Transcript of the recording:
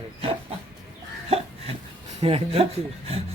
একদম ঠিক।